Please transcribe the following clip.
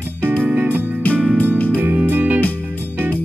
(no speech)